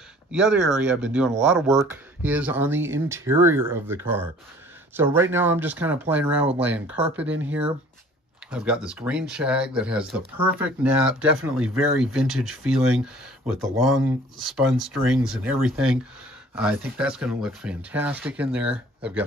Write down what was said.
The other area I've been doing a lot of work is on the interior of the car. So right now I'm just kind of playing around with laying carpet in here. I've got this green shag that has the perfect nap, definitely very vintage feeling with the long spun strings and everything. I think that's going to look fantastic in there. I've got